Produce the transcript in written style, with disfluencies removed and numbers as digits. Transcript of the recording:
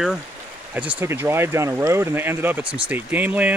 I just took a drive down a road and I ended up at some state game land.